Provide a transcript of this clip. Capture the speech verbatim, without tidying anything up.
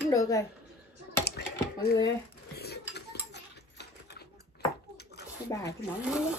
Không được rồi mọi người ơi. Cái bà cái mỏ muối.